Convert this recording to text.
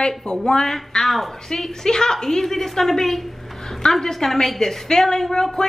For 1 hour. See how easy this gonna be? I'm just gonna make this filling real quick.